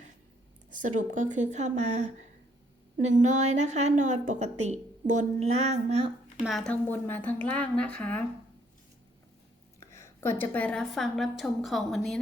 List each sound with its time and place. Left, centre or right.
0.9 s a woman's voice: right
3.2 s a woman's voice: right
6.4 s a woman's voice: centre
9.9 s a woman's voice: centre